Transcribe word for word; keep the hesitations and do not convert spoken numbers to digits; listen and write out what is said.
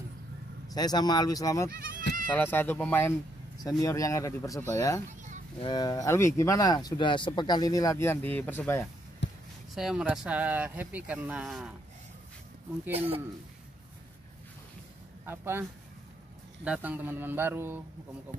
Saya sama Alwi Slamet, salah satu pemain senior yang ada di Persebaya. Eh, Alwi, gimana sudah sepekan ini latihan di Persebaya? Saya merasa happy karena mungkin apa datang teman-teman baru, muka-muka.